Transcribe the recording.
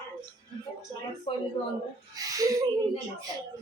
ಮತ್ತೆ ವಿರಾಟ್ ಕೊಹ್ಲಿದು ಅಂದರೆ.